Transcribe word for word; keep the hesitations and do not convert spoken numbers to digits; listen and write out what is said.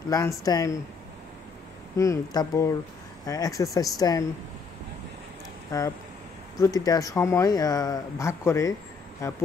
Lunch time, হুম, তারপর exercise time, প্রতিটা সময় ভাগ করে।